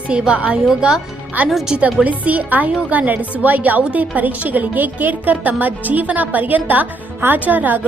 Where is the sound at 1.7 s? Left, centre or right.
Right.